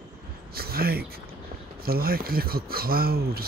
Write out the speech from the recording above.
It's like they're like little clouds.